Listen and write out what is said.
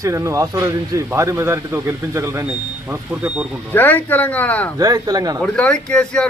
నన్ను ఆశీర్వదించి భారీ మెజారిటీతో గెలిపించగలరని మనస్ఫూర్తిగా కోరుకుంటున్నాను. జై తెలంగాణ, జై తెలంగాణ. ఒరిజినల్ కేసీఆర్.